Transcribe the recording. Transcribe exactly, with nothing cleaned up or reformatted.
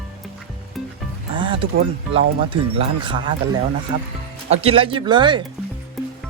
อ่าทุกคนเรามาถึงร้านค้ากันแล้วนะครับ เอากินแล้วหยิบเลย